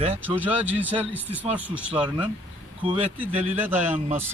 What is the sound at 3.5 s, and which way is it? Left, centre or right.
Speech, centre.